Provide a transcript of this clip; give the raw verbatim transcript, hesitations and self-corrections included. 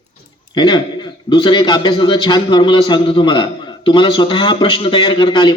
है ना? दुसरं एक अभ्यासाचा छान फॉर्म्युला सांगतो तुम्हाला. तुम्हाला स्वतः प्रश्न तयार करता आले.